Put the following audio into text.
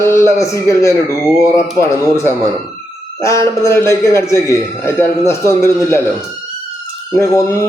നല്ല റെസിപ്പികൾ ഞാനിടും, ഉറപ്പാണ് 100%. കാണുമ്പോൾ തന്നെ ലൈക്കും കടിച്ചേക്ക്, അതിന്റെ ആൾക്ക് നഷ്ടമൊന്നും വരുന്നില്ലല്ലോ. നിങ്ങൾക്ക്.